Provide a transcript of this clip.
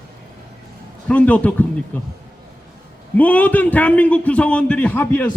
그런데 어떡합니까? 모든 대한민국 구성원들이 합의해서.